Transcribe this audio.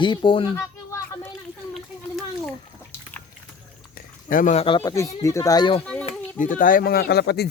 Hipon. Nakakiwa kami ng isang malaking alimango. Yan mga kalapatids, dito tayo. Dito tayo mga kalapatids.